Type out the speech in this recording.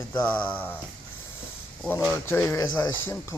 오늘 저희 회사의 신품.